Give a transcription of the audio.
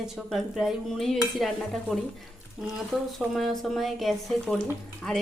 আমি প্রায় উনুনেই বেশি রান্নাটা করি, তো সময় অসময়ে গ্যাসে করি। আর।